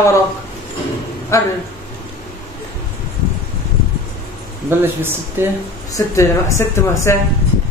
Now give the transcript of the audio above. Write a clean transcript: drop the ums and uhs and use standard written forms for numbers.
ورق. قرب. نبلش بالستة. ستة، ستة مأساة.